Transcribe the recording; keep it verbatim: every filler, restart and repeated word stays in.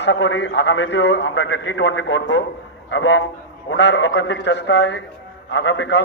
আশা করি আগামীতেও আমরা একটা টি টোয়েন্টি করব এবং ওনার ঐকান্তিক চেষ্টায় আগামীকাল।